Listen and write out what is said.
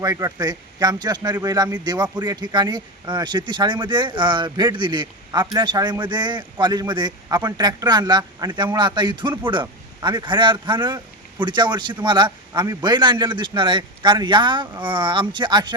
वाईट वाटतंय की आमची असणारी बैल आम्ही देवापूर या ठिकाणी शेतीशाळेमध्ये भेट दिली. आपल्या शाळेमध्ये, कॉलेजमध्ये आपण ट्रॅक्टर आणला आणि त्यामुळं आता इथून पुढं आम्ही खऱ्या अर्थानं पुढच्या वर्षी तुम्हाला आम्ही बैल आणलेलं दिसणार आहे, कारण या आमची आशा.